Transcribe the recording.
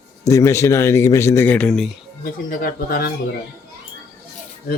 দি machine আয় নাকি, machine থেকে কেটে নি। মেশিন দিয়ে কাটবো, ধান আনবো।